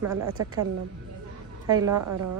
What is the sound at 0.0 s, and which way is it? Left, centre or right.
Speech, right.